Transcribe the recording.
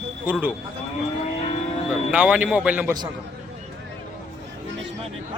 कुरडू. बरं, नाव आणि mobile number सांगा.